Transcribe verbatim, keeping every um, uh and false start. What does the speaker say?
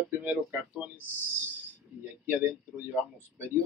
Primero cartones y aquí adentro llevamos periódicos.